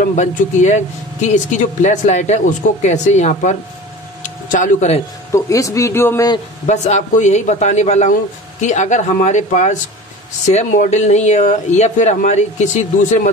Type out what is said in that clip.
बन चुकी है कि इसकी जो फ्लैश लाइट है उसको कैसे यहाँ पर चालू करें। तो इस वीडियो में बस आपको यही बताने वाला हूँ कि अगर हमारे पास सेम मॉडल नहीं है या फिर हमारी किसी दूसरे।